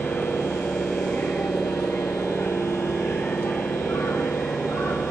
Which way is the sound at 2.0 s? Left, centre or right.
Left.